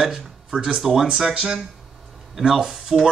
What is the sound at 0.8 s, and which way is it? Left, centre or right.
Speech, centre.